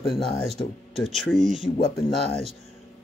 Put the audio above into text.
Weaponize the trees, you weaponize.